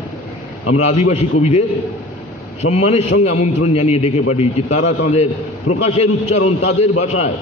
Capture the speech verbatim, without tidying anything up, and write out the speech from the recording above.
আমরা আদিবাসী কবিদের সম্মানের সঙ্গে আমন্ত্রণ জানিয়ে ডেকে পাঠিয়েছি। তারা তাদের প্রকাশের উচ্চারণ তাদের ভাষায়।